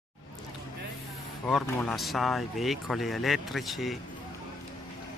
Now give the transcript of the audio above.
Formula SAI veicoli elettrici.